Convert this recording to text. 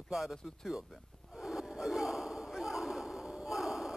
Supplied us with two of them.